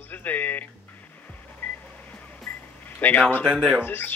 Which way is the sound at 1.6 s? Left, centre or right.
Left.